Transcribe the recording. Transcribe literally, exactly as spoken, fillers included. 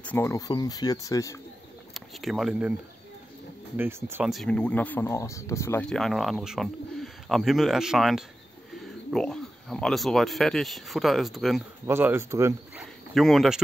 Jetzt neun Uhr fünfundvierzig. Ich gehe mal in den nächsten zwanzig Minuten davon aus, dass vielleicht die eine oder andere schon am Himmel erscheint. Ja, haben alles soweit fertig. Futter ist drin, Wasser ist drin. Junge Unterstützung.